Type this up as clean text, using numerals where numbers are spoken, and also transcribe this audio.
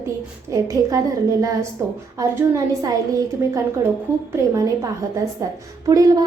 ठेका धरलेला असतो. अर्जुन आणि सायली एकमेकांकडं खूप प्रेमाने पाहत असतात. पुढील भाग.